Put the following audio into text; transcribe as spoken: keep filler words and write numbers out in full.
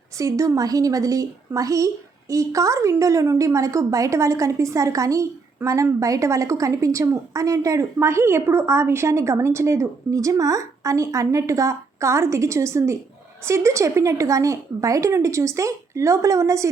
సిద్ధు మహిని వదిలి, మహి, ఈ కార్ విండోలో నుండి మనకు బయట వాళ్ళు కనిపిస్తారు కానీ మనం బయట వాళ్ళకు కనిపించము అని అంటాడు. మహి ఎప్పుడు ఆ విషయాన్ని గమనించలేదు. నిజమా అని అన్నట్టుగా కారు దిగి చూస్తుంది. సిద్ధు చెప్పినట్టుగానే బయట నుండి చూస్తే లోపల ఉన్న.